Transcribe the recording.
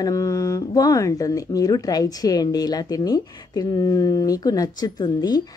బాగుంటుంది. మీరు ట్రై చేయండి, ఇలా తిని మీకు నచ్చుతుంది.